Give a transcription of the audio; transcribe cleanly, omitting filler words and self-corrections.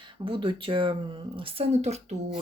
Будуть сцени тортур.